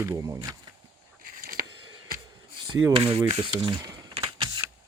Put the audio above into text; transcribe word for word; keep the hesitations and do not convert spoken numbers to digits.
Повідомлення. Всі вони виписані.